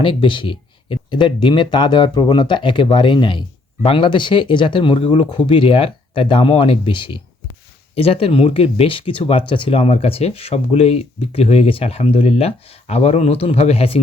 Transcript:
অনেক বেশি। এদের ডিমে তা দেওয়ার প্রবণতা একেবারেই নাই। বাংলাদেশে এ জাতের মুরগিগুলো খুবই রেয়ার, তাই দামও অনেক বেশি। এ জাতের মুরগির বেশ কিছু বাচ্চা ছিল আমার কাছে, সবগুলোই বিক্রি হয়ে গেছে আলহামদুলিল্লাহ। আবারও নতুনভাবে হ্যাচিং।